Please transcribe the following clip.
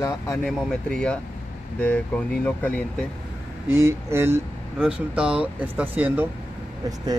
La anemometría con hilo caliente y el resultado está siendo